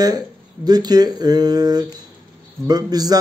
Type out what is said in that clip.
De ki bizden.